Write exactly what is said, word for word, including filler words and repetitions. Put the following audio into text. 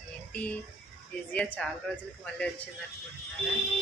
ఏంటి జిజియా చాలా రోజులకు మళ్ళీ వచ్చింది అనుకుంటున్నారా?